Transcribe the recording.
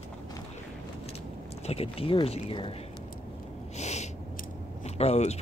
It's like a deer's ear. Oh, it was